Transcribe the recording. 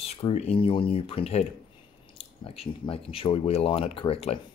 Screw in your new printhead, making sure we align it correctly.